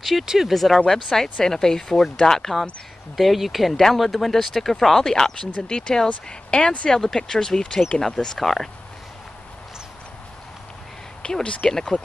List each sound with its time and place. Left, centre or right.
0.0 s speech: centre; by 6.9 s left
6.9 s speech: centre
11.2 s speech: centre